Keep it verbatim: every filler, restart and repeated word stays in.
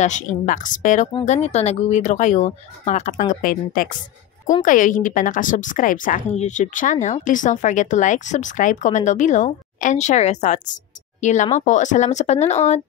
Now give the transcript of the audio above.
Inbox. Pero kung ganito, nag-withdraw kayo, makakatanggap kayo ng text. Kung kayo ay hindi pa nakasubscribe sa aking YouTube channel, please don't forget to like, subscribe, comment down below, and share your thoughts. Yun lamang po. Salamat sa panonood!